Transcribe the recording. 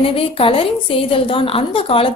எனவே கலரிங் செய்தல் தான் அந்த காலத்தில்.